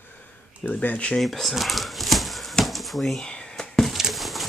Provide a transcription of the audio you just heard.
Really bad shape, so hopefully.